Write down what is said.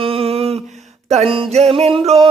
தஞ்சமென்றோ.